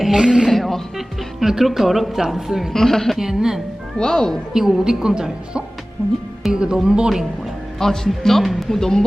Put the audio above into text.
멋있네요. 그렇게 어렵지 않습니다. 얘는 와우. 이거 어디 건지 알겠어? 아니? 이거 넘버링 거야. 아, 진짜? 뭐.